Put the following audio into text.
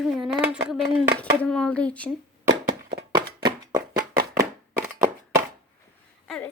Neden? Çünkü benim kedim olduğu için. Evet.